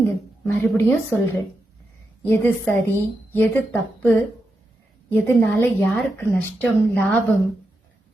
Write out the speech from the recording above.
மறுபடியும் சொல்றேன், எது சரி எது தப்பு, எதுனால யாருக்கு நஷ்டம் லாபம்.